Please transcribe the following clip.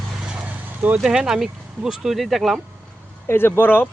তো দেখেন আমি বস্তু দেখলাম, এই যে বরফ।